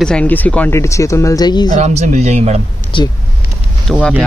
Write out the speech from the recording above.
Design की इसकी quantity चाहिए तो मिल जाएगी आराम से मिल जाएगी मैडम। जी। तो आप।